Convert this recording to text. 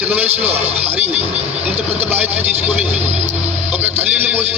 చిన్న వయసులో హరి ఇంత పెద్ద బాధ్యత తీసుకొని ఒక తల్లిని పోషించే.